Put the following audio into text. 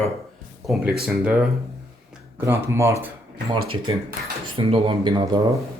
Kompleksində Grand Mart marketin üstündə olan binada.